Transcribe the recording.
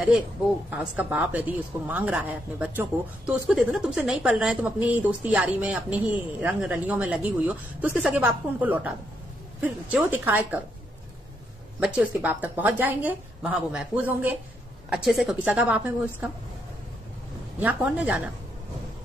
अरे वो उसका बाप यदि उसको मांग रहा है अपने बच्चों को तो उसको दे दो ना, तुमसे नहीं पल रहे हैं, तुम अपनी दोस्ती यारी में अपने ही रंग रलियों में लगी हुई हो, तो उसके सगे बाप को उनको लौटा दो, फिर जो दिखाए करो, बच्चे उसके बाप तक पहुंच जाएंगे, वहां वो महफूज होंगे अच्छे से, क्योंकि सगा बाप है वो उसका। यहाँ कौन ने जाना।